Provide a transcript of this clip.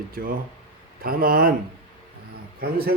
있죠. 다만 관세.